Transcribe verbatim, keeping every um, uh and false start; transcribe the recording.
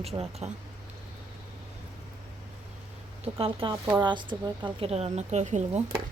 রাখা। তো কালকে আপর আসতে পারে, কালকে এটা রান্না করে ফেলবো।